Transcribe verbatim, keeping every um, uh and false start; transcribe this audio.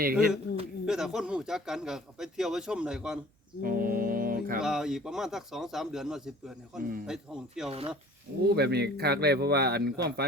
เฮ็ด อืมอืม คือถ้าคนหูจักกันก็ไปเที่ยวไปชมได้ก่อน อ๋อครับ ว่าอีกประมาณสักสองสามเดือนว่าสิเปิดให้คน อืม ไปท่องเที่ยวเนาะ โอ้แบบนี้คักเลยเพราะว่าอันความฝัน